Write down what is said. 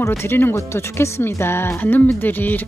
드리는 것도 좋겠습니다. 받는 분들이.